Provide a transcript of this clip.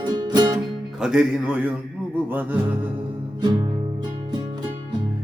Kaderin oyunu bu bana.